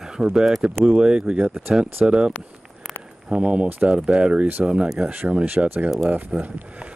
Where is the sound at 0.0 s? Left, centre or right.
Centre; by 5.9 s right.